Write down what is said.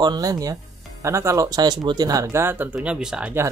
Online ya. Karena kalau saya sebutin harga tentunya bisa aja.